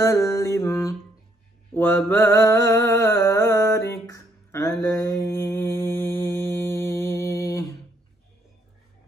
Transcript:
وسلم وبارك عليه.